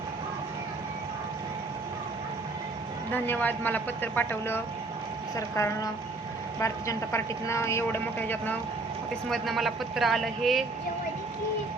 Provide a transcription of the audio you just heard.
धन्यवाद, मला पत्र पाठवलं सरकारनं, भारतीय जनता पार्टीतनं, एवढ्या मोठ्या ह्याच्यातनं ऑफिसमधनं मला पत्र आलं हे.